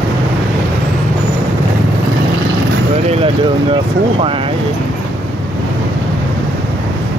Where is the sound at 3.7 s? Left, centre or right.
Right.